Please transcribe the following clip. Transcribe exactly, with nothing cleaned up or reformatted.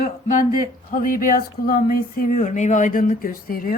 Ben de halıyı beyaz kullanmayı seviyorum. Evi aydınlık gösteriyor.